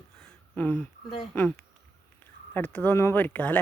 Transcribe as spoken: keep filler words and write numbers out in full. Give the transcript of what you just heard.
ഉം. എന്തേ? ഉം. അടുത്ത് തോന്നുമ്പോൾ പൊരിക്കാം അല്ലേ?